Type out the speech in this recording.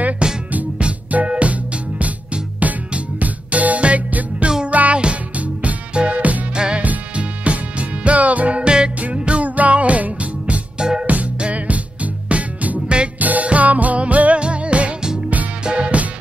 Make you do right, and love will make you do wrong, and make you come home early.